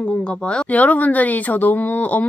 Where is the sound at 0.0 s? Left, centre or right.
Left.